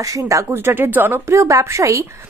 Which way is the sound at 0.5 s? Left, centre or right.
Right.